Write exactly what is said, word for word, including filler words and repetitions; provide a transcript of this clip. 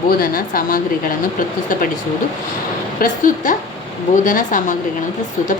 ಬೋಧನಾ ಸಾಮಗ್ರಿಗಳನ್ನು ಪ್ರಸ್ತುತಪಡಿಸುವುದು, ಪ್ರಸ್ತುತ ಬೋಧನಾ ಸಾಮಗ್ರಿಗಳನ್ನು ಪ್ರಸ್ತುತ.